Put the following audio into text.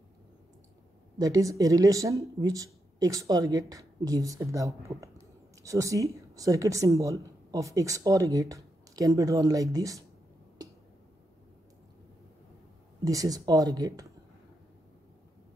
That is a relation which XOR gate gives at the output. So see, circuit symbol of XOR gate can be drawn like this. This is OR gate.